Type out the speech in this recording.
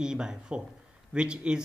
E by 4, which is